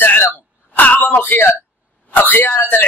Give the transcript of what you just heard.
تعلمون. أعظم الخيانة الخيانة.